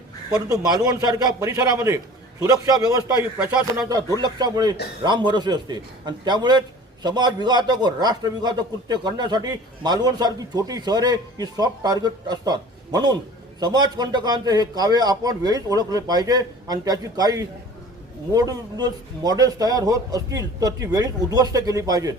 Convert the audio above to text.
परंतु मालवणसारख्या परिसरामध्ये सुरक्षा व्यवस्था ही प्रशासनाच्या दुर्लक्षामुळे रामभरोसे असते आणि त्यामुळेच समाज विघातक व राष्ट्रविघातक कृत्य करण्यासाठी मालवणसारखी छोटी शहरे ही सॉफ्ट टार्गेट असतात. म्हणून समाजकंटकांचे हे कावे आपण वेळीच ओळखले पाहिजे आणि त्याची काही मॉडेल्स तयार होत असतील तर ती वेळीच उद्ध्वस्त केली पाहिजेत.